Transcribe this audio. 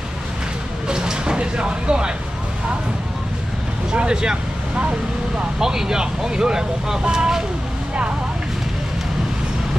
这啥？你讲来。有啥这啥？黄鱼啊，黄鱼好来500块。鲍鱼啊，黄鱼。